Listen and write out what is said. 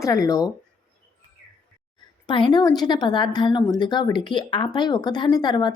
పాత్రల్లో పైన ఉంచిన పదార్థాలను ముందుగా ఉడికి ఆపై ఒకదాని తర్వాత.